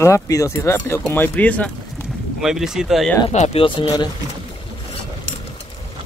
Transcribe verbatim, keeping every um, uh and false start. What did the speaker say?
Rápido, sí, rápido, como hay brisa, como hay brisita allá, rápido, señores.